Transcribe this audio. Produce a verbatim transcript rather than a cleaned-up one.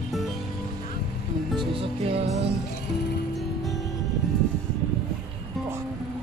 Ang sasakyan.